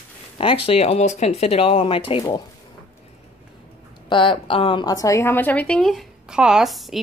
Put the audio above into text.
I actually almost couldn't fit it all on my table. But I'll tell you how much everything costs.